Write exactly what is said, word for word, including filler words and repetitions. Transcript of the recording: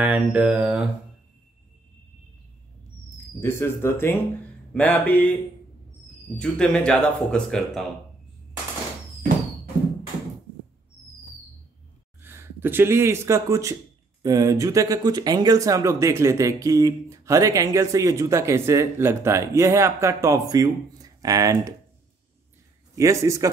And this is the thing. मैं अभी जूते में ज़्यादा फोकस करता हूँ। तो चलिए इसका कुछ जूते के कुछ एंगल से हम लोग देख लेते हैं कि हर एक एंगल से ये जूता कैसे लगता है। यह है आपका top view and yes, इसका।